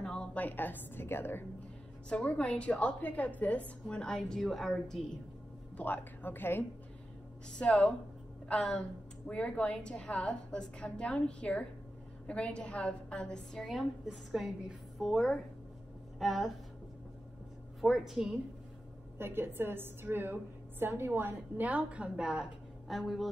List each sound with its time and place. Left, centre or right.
0.0 s a sound: centre
0.4 s a woman's voice: left
2.0 s a woman's voice: centre
3.8 s a woman's voice: centre
5.8 s a woman's voice: left
7.5 s a woman's voice: centre
17.7 s a woman's voice: centre
19.1 s a woman's voice: right; by 22.5 s centre
22.8 s a woman's voice: centre